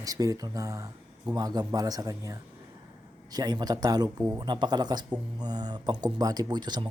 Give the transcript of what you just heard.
Espiritu na gumagambala sa kanya. Siya ay matatalo po. Napakalakas pong pangkumbate po ito sa mga.